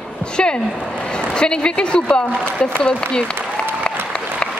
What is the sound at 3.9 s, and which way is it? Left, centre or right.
Applause, left.